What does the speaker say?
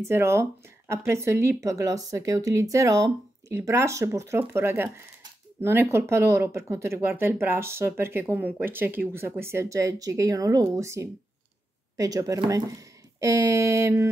Utilizzerò, apprezzo il lip gloss che utilizzerò, il brush purtroppo, raga, non è colpa loro per quanto riguarda il brush, perché comunque c'è chi usa questi aggeggi che io non lo usi, peggio per me. E